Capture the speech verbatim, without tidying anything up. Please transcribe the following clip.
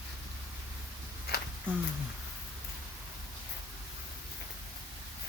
Mm.